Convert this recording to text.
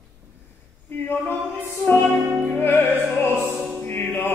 Io non so che sospira.